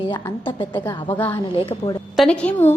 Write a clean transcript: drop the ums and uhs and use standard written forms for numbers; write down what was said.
మీద అంత పెద్దగా అవగాహన లేకపోవడం, తనకేమో.